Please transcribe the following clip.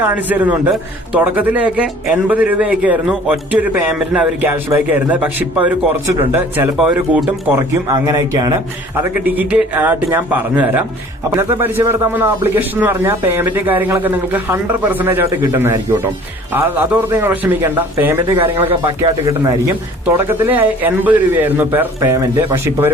കാണിച്ചു തരുന്നുണ്ട്. തുടക്കത്തിലേക്ക് 80 രൂപയൊക്കെ ആയിരുന്നു ഒറ്റൊരു പേയ്മെന്റിന് അവർ ക്യാഷ് ബാക്ക് ആയിരുന്നത്. പക്ഷെ ഇപ്പൊ അവർ കുറച്ചിട്ടുണ്ട്. ചിലപ്പോൾ അവർ കൂട്ടും കുറയ്ക്കും, അങ്ങനെയൊക്കെയാണ്. അതൊക്കെ ഡീറ്റെയിൽ ആയിട്ട് ഞാൻ പറഞ്ഞു തരാം. അപ്പൊ ഇന്നത്തെ പരിചയപ്പെടുത്താൻ പോകുന്ന ആപ്ലിക്കേഷൻ എന്ന് പറഞ്ഞാൽ പേയ്മെന്റ് കാര്യങ്ങളൊക്കെ നിങ്ങൾക്ക് 100% ആയിട്ട് കിട്ടുന്നതായിരിക്കും കേട്ടോ. അതോർത്ത് നിങ്ങൾ വിഷമിക്കേണ്ട. പേയ്മെന്റ് കാര്യങ്ങളൊക്കെ പക്കയായിട്ട് കിട്ടുന്നതായിരിക്കും. തുടക്കത്തിലെ 80 രൂപയായിരുന്നു പെർ പേയ്മെന്റ്. പക്ഷെ ഇപ്പൊ അവർ